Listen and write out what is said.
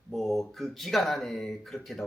뭐 그 기간 안에 그렇게.